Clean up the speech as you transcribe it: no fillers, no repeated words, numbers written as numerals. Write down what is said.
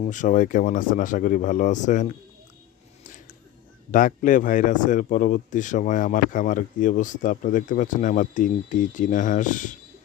সবাই কেমন আছেন? আশা করি ভালো আছেন। ডাক প্লে ভাইরাসের পরবর্তী সময় আমার খামারের কী অবস্থা আপনারা দেখতে পাচ্ছেন। আমার তিনটি চীনা হাঁস।